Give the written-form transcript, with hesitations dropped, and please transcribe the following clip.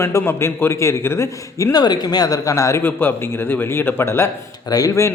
வேண்டும் அப்படின்னு கோரிக்கை இருக்கிறது. இன்ன வரைக்குமே அதற்கான அறிவிப்பு அப்படிங்கிறது வெளியிடப்படலை. ரயில்வே.